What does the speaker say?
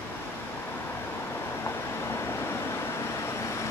(no speech)